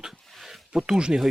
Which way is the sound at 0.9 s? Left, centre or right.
Right.